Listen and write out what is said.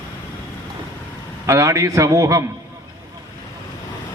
അതാണ് ഈ സമൂഹം.